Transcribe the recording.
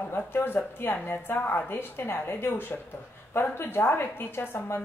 मालमत्तेवर जप्ती आणण्याचा आदेश ते न्यायालय देऊ शकतं. परंतु ज्या व्यक्तीच्या संबंध.